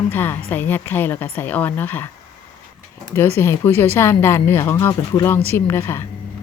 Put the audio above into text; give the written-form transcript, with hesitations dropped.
ค่ะ ใส่ยัดไข่แล้วก็ใส่อ่อนเนาะค่ะ เดี๋ยวสิให้ผู้เชี่ยวชาญด้านเนื้อของเราเป็นผู้ลองชิมเด้อค่ะ